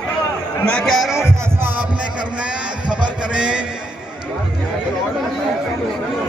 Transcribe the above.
मैं कह रहा हूँ फैसला आपने करना है, सब्र करें।